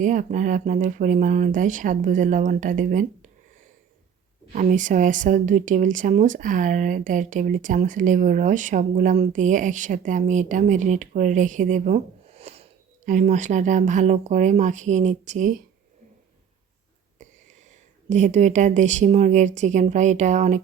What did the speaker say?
আপনারা আপনাদের পরিমাণ অনুযায়ী স্বাদ বুঝে লবণটা দেবেন। আমি soya sauce 2 table চামচ আর 1.5 টেবিল চামচ লেবুর রস সবগুলো দিয়ে একসাথে আমি এটা ম্যারিনেট করে রেখে দেব। আমি মশলাটা ভালো করে মাখিয়ে নিচ্ছি। যেহেতু এটা দেশি মুরগির চিকেন ফ্রাই, এটা অনেক।